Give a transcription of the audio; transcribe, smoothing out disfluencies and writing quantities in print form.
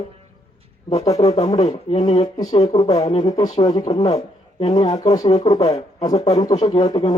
दत्तात्रय तांबडे यांनी 3101 रुपया आणि रितेश शिवाजी खिमनाथ यांनी 1101 रुपया असं पारितोषिक या ठिकाणी.